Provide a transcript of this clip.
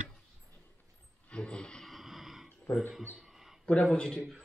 ଦେଖନ୍ତୁ, ପୁରା ପଜିଟିଭ୍।